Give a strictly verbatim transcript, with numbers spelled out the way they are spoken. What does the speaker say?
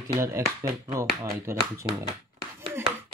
Killer Expert Pro. Ah, itu ada kucing ya.